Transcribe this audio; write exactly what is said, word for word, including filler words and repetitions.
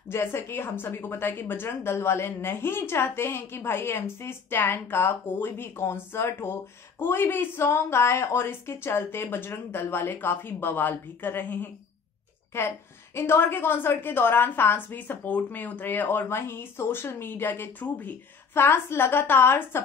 जैसा कि हम सभी को पता है कि बजरंग दल वाले नहीं चाहते हैं कि भाई एमसी स्टैन का कोई भी कॉन्सर्ट हो, कोई भी सॉन्ग आए, और इसके चलते बजरंग दल वाले काफी बवाल भी कर रहे हैं। खैर, इंदौर के कॉन्सर्ट के दौरान फैंस भी सपोर्ट में उतरे और वहीं सोशल मीडिया के थ्रू भी फैंस लगातार।